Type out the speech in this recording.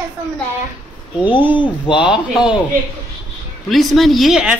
बनाया। ओ वाह, पुलिसमैन ये।